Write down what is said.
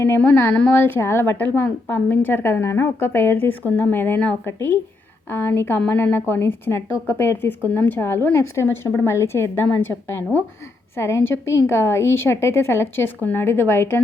నేనేమో నానమ్మ వాళ్ళు చాలా బట్టలు పంపించారు కదా నాన్న, ఒక్క పేరు తీసుకుందాం ఏదైనా ఒకటి, నీకు అమ్మ నాన్న కొనిచ్చినట్టు ఒక్క పేరు తీసుకుందాం చాలు, నెక్స్ట్ టైం వచ్చినప్పుడు మళ్ళీ చేద్దామని చెప్పాను. సరే అని చెప్పి ఇంకా ఈ షర్ట్ అయితే సెలెక్ట్ చేసుకున్నాడు. ఇది వైట్ అండ్.